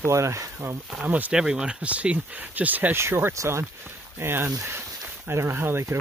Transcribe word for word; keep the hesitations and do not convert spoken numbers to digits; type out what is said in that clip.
Um, almost everyone I've seen just has shorts on, and I don't know how they could.